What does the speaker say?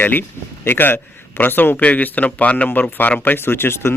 ఇక ప్రస్తుతం ఉపయోగిస్తున్న పాన్ నెంబర్ ఫారంపై సూచిస్తుంది.